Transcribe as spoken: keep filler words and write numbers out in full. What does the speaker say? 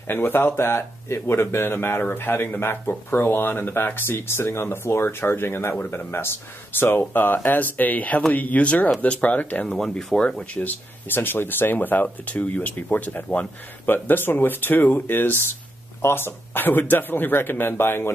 And without that, it would have been a matter of having the MacBook Pro on in the back seat, sitting on the floor, charging, and that would have been a mess. So uh, as a heavy user of this product and the one before it, which is essentially the same without the two U S B ports, it had one, but this one with two is awesome. I would definitely recommend buying one.